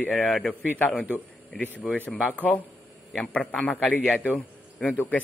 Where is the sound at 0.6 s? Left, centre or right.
Left.